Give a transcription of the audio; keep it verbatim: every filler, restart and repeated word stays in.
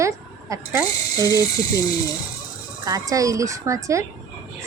একটা রেসিপি নিয়ে, কাঁচা ইলিশ মাছের।